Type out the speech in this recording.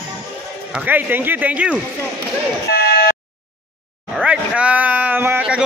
Okay, thank you, thank you. Alright, mga kago.